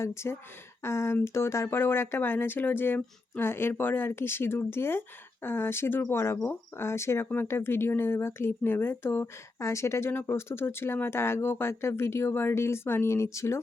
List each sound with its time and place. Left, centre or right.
0.0 s speech: left